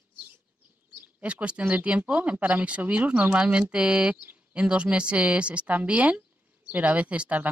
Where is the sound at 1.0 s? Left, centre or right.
Right.